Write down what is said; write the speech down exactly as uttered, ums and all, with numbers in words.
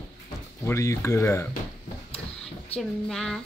What are you good at? Gymnastics.